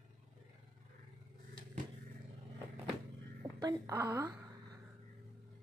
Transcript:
Open R.